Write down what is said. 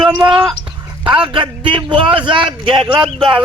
આ ગદ્દી બોસ, આ ઘેગલા.